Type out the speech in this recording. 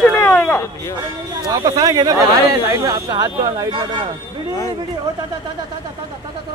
नहीं होएगा। वापस आएंगे ना। अरे साइड में आपका हाथ तो साइड में।